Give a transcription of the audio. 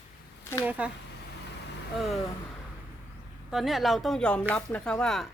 ใช่ไหมคะ เออ ตอนเนี้ยเราต้องยอมรับนะคะว่า